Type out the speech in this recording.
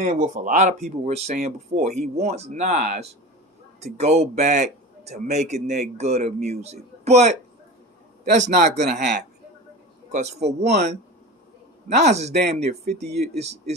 What a lot of people were saying before, he wants Nas to go back to making that gutter music. But that's not gonna happen. Because for one, Nas is damn near 50 years,